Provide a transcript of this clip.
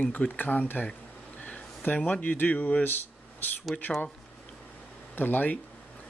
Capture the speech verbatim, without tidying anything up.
In good contact. Then what you do is switch off the light.